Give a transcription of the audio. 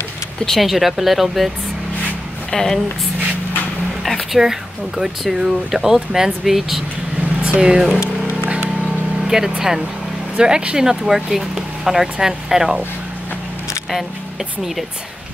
To change it up a little bit. And after we'll go to the Old Man's Beach to get a tan. Because we're actually not working on our tan at all. And it's needed.